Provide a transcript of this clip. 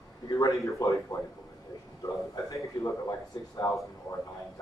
You could run into your floating point implementations, but I think if you look at like a 6,000 or a 9,000.